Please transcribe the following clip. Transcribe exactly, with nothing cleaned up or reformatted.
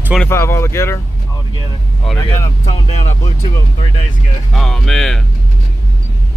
twenty-five altogether? All together. All together. I got them toned down. I blew two of them three days ago. Oh, man.